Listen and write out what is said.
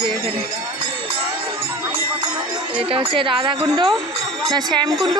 এখানে এটা হচ্ছে রাধাকুণ্ড না শ্যামকুণ্ড।